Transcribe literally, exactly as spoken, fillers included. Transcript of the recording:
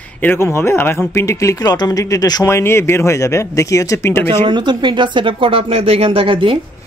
এরকম হবে। আবার এখন প্রিন্টে ক্লিক করলে অটোমেটিকলি এটা সময় নিয়ে বের হয়ে যাবে। দেখি হচ্ছে প্রিন্টার মেশিন। নতুন printer set up করা আপনাদের এখানে দেখা দিই।